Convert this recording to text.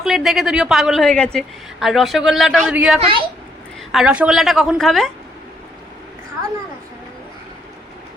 Chocolate দেখে তো Rio পাগল হয়ে গেছে। আর রসগোল্লাটা রিও এখন, আর রসগোল্লাটা কখন খাবে? খাও না রসগোল্লা।